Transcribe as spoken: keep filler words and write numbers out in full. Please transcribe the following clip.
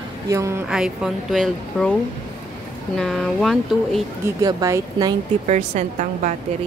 Yung iPhone twelve Pro na one twenty-eight gigabyte, ninety percent ang battery.